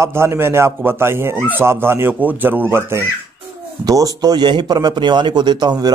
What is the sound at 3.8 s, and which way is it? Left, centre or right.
A man's voice, right.